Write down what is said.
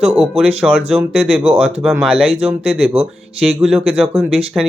ওপরে সর জমতে দেব অথবা মালাই জমতে দেব, সেইগুলোকে যখন বেশ খানিক।